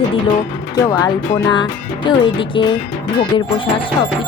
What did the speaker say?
দিল, কেউ আলপনা, কেউ এদিকে ভোগের প্রসাদ, সব কিছু।